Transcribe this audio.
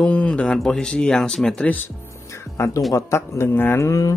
Dengan posisi yang simetris, kantung kotak dengan